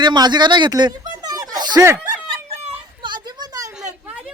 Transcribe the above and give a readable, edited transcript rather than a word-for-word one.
माझे का नाही घेतले? शेट. माझे पण आणले.